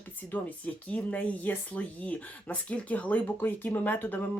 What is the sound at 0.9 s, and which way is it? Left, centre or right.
Speech, left.